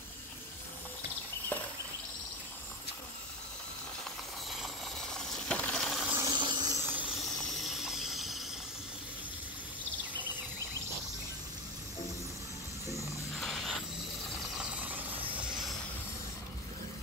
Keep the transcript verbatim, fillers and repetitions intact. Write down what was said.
(no speech)